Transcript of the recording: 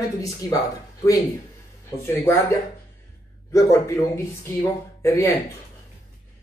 Di schivata, quindi posizione di guardia, due colpi lunghi, schivo e rientro.